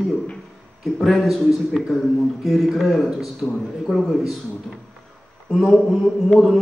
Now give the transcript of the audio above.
Dio che prende su di sé il peccato del mondo, che ricrea la tua storia, è quello che hai vissuto. Un modo.